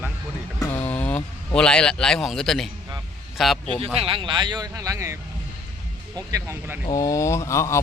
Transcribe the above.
หลังคุณนี่ก็มี อ๋อโอ้หลายหลายห้องอยู่ตัวนี้ ครับ ครับผม อยู่ข้างหลังหลายอยู่ข้างหลังไงหกเจ็ดห้องคนละนี่ โอ้เอา